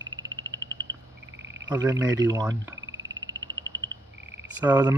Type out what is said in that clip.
of M81. So the